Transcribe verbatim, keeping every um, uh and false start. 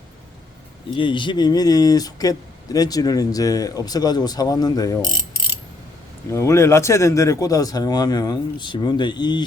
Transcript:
이게 이십이 밀리미터 소켓 렌치를 이제 없어가지고 사왔는데요. 어, 원래 라쳇 핸들에 꽂아서 사용하면 쉬운데 이.